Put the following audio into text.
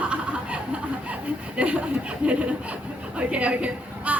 เดี๋ยวเดี๋ยวโอเคโอเคอ่ะ